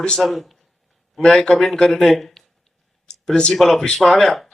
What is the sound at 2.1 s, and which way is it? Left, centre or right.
Speech, centre.